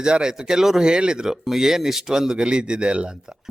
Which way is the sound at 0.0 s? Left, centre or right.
Right.